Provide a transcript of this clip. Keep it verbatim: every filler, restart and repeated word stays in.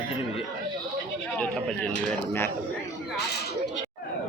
పద్దెనిమిది జత పద్దెనిమిది వేలు మేకలు.